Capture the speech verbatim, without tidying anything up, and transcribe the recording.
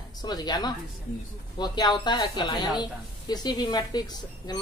समझ गया ना? वह क्या होता है? अकेला, यानी किसी भी मैट्रिक्स।